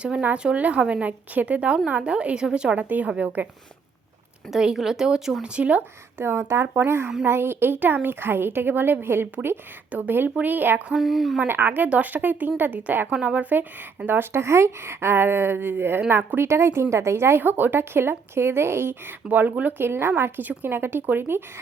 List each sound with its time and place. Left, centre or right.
0.3 s a woman's voice: centre
4.5 s speech: centre
5.5 s a woman's voice: right
6.1 s speech: right
10.9 s speech: centre
11.4 s speech: right
13.1 s speech: right
14.3 s speech: right
17.4 s speech: right
19.3 s speech: right
19.8 s speech: right